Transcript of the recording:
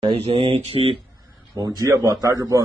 E aí, gente? Bom dia, boa tarde, boa